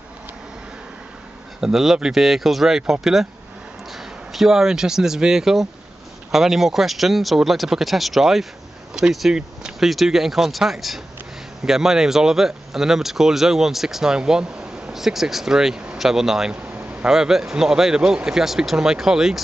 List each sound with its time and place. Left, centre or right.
1.6 s speech: centre
16.6 s a sound: right
17.0 s speech: centre